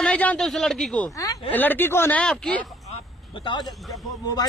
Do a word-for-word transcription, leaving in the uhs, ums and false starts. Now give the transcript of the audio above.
नहीं जानते उस लड़की को? लड़की कौन है आपकी? आप बताओ, मोबाइल।